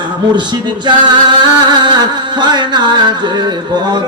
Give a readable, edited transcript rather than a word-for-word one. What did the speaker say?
মুর্শিদ চান হয় না যে।